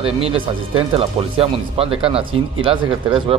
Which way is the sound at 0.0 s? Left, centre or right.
Centre.